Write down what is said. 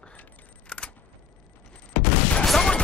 Someone